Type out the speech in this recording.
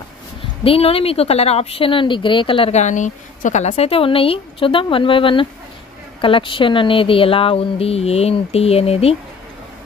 దీనిలోనే మీకు colour option అండి, గ్రే కలర్ కానీ. సో కలర్స్ అయితే ఉన్నాయి, చూద్దాం one by one collection అనేది ఎలా ఉంది ఏంటి అనేది.